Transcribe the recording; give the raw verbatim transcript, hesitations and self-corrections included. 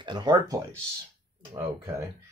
and a hard place. Okay.